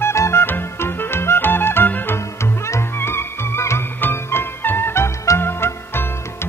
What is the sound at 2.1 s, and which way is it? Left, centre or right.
Music, left.